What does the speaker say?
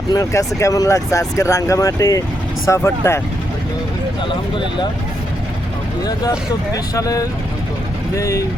আপনার কাছে কেমন লাগছে আজকের রাঙ্গামাটি সফরটা? আলহামদুলিল্লাহ, 2024 সালের যে